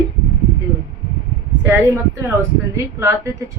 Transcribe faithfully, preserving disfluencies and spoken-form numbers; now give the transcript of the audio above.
ఇదిగో శారీ మొత్తం ఇలా వస్తుంది. క్లాత్ అయితే.